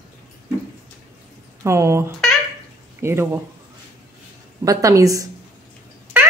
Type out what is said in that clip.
ओ ये देखो बदतमीज।